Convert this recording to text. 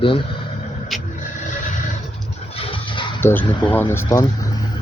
Теж непоганий стан.